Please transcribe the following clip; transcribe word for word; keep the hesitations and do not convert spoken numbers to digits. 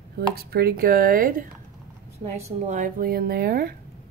It looks pretty good. It's nice and lively in there.